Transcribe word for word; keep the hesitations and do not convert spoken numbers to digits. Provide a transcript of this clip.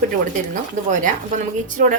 ഇട്ട് കൊടുത്തിരുന്നു, ഇതുപോരാ. അപ്പോൾ നമുക്ക് ഇച്ചിരി കൂടെ.